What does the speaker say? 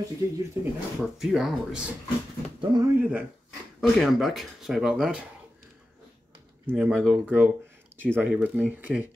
To get you to take a nap for a few hours. Don't know how you did that. Okay, I'm back. Sorry about that. Yeah, my little girl, she's right here with me. Okay.